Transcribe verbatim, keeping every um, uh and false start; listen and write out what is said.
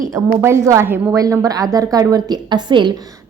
Mobile जो आहे, mobile number आधार कार्डवरती असेल.